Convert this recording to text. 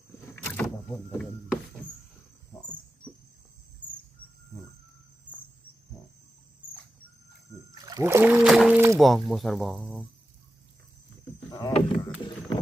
Babon, babon. Oh, bang, besar, bang.